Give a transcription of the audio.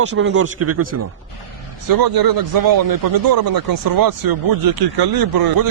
Ваші помідорчики в яку ціну? Сьогодні ринок завалений помідорами на консервацію, будь-який калібр.